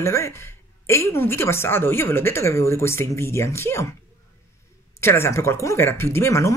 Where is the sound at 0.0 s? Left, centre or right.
Centre.